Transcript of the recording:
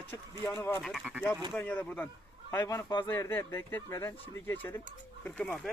Açık bir yanı vardır. Ya buradan ya da buradan. Hayvanı fazla yerde bekletmeden şimdi geçelim kırkıma.